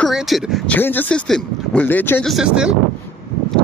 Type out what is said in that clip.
Created. Change the system. Will they change the system?